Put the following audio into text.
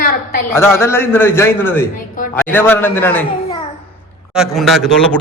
അതല്ല തിന്നണത്, ഇജാ തിന്നണത്. അതിനെ പറയണ എന്തിനാണ്? ഉണ്ടാക്ക് തൊള്ള.